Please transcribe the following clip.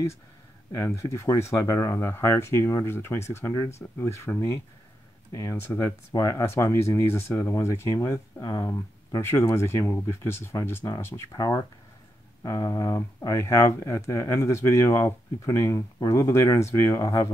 And the 5040 is a lot better on the higher kV motors, the 2600s, at least for me. And so that's why I'm using these instead of the ones they came with. But I'm sure the ones they came with will be just as fine, just not as much power. I have at the end of this video, I'll be putting, or a little bit later in this video, I'll have